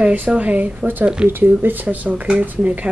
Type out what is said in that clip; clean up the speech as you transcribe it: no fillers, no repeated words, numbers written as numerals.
Okay, so hey, what's up YouTube? It's Dog here, it's Nick.